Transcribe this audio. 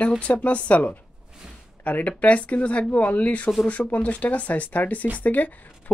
এটা হচ্ছে আপনার সালোয়ার। আর এটা প্রাইস কিন্তু থাকবে অনলি 1750 টাকা, সাইজ 36 থেকে।